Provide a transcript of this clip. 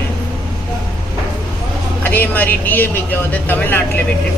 அதே மாதிரி டிஎம்கே வந்து தமிழ்நாட்டில் வெற்றி.